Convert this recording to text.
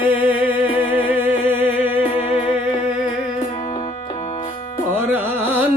পরাণ।